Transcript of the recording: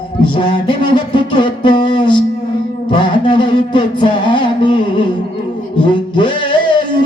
யானை முகத்துக்கேத்த பானை வைத்த சாமி எங்கே?